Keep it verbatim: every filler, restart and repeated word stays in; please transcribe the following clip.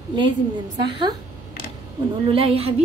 لازم نمسحها ونقول له لا يا حبيبي.